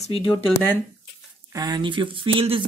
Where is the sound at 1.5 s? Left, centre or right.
Centre.